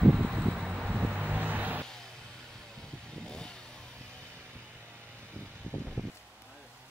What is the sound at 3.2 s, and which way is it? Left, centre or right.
Vehicle, centre.